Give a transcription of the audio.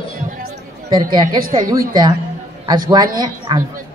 Perquè aquesta lluita es guanya amb